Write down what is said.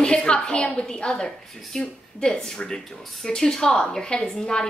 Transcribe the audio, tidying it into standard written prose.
Hip hop hand with the other. Do this. He's ridiculous. You're too tall. Your head is not